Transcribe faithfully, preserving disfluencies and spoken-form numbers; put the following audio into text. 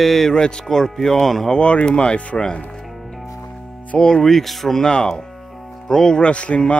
Hey, Red Scorpion, how are you, my friend? Four weeks from now, Pro Wrestling.